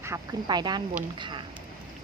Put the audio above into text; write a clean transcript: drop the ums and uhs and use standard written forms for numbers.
พับขึ้นไปด้านบนค่ะ